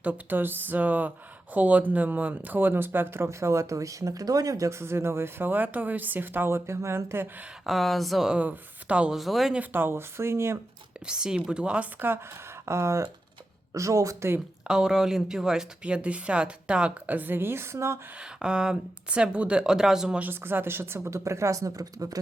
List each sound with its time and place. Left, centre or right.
0.0 s speech: right
7.6 s speech: centre
8.4 s speech: centre
9.1 s speech: centre
9.6 s speech: right
11.0 s speech: centre
11.9 s speech: right
14.7 s speech: centre; by 18.0 s right
18.2 s speech: centre
20.1 s speech: right